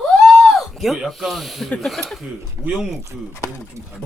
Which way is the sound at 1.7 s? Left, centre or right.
Centre.